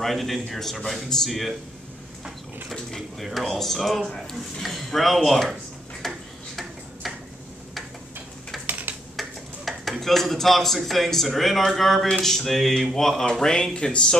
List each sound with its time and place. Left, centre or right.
0.0 s speech: centre
3.2 s speech: centre
6.0 s tick-tock: centre
8.6 s typing: right
9.7 s speech: centre; by 14.0 s left